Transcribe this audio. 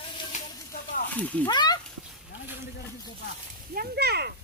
எங்க?